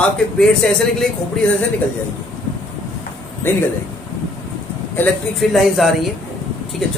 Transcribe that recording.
आपके पेट से ऐसे निकलेगी, खोपड़ी से ऐसे निकल जाएगी, नहीं निकल जाएगी। Electric field lines आ रही है, ठीक है।